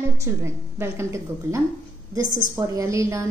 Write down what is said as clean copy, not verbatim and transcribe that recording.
Hello children, welcome to Gokulam. This is for early learners.